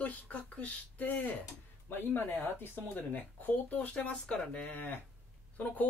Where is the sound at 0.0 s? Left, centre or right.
Left.